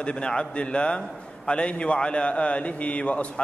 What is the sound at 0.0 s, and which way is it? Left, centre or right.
A man's voice, centre.